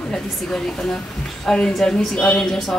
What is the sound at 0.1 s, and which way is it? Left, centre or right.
Speech, centre.